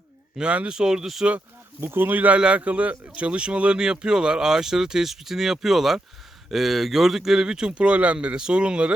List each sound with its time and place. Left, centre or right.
0.3 s speech: right
0.7 s speech: centre
1.8 s speech: right
2.1 s speech: right